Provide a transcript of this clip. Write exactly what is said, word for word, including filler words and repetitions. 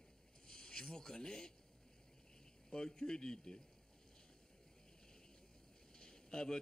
Je vous connais. Aucune idée. À votre